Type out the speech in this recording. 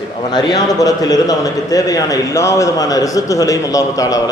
அவன் அறியாத புறத்திலிருந்து அவனுக்கு தேவையான எல்லா விதமான ரிசுக்குகளையும் அல்லாஹு தாலா.